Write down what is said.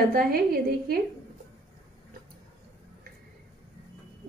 जाता है। ये देखिए।